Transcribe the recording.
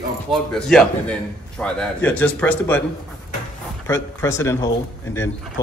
Unplug this one and then try that again. Yeah, just press the button, press it and hold, and then pull.